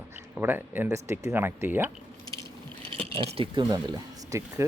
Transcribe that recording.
ഇവിടെ എന്റെ stick connect ചെയ്യുക. സ്റ്റിക്ക് ഒന്നും കണ്ടില്ലേ, സ്റ്റിക്ക്.